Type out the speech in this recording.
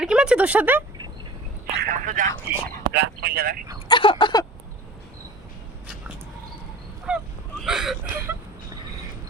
কি মারছে তোর সাথে? তো যাচ্ছি, রাখ ফোনটা রাখ।